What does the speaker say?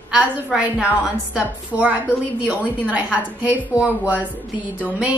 As of right now, on step 4, I believe the only thing that I had to pay for was the domain.